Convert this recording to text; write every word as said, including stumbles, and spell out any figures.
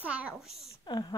House. Uh-huh.